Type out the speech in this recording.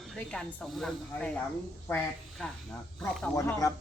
ด้วยกันสองหลัง ไทยหลังแฝด ค่ะ นะครอบครัวนะครับ